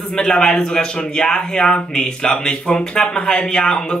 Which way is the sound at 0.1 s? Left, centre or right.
Left.